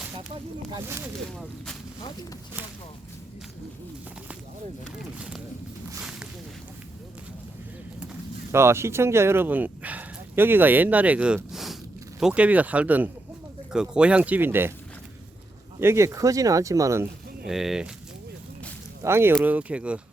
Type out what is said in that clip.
자, 시청자 여러분, 여기가 옛날에 그 도깨비가 살던 그 고향 집인데, 여기에 크지는 않지만은, 예, 땅이 이렇게 그